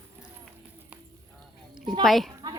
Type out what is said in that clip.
ఇది పై.